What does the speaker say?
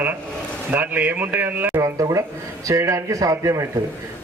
దాంట్లో ఏముంటాయి అందులో అంతా కూడా చేయడానికి సాధ్యమవుతుంది.